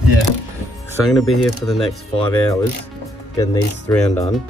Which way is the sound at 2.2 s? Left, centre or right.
Centre.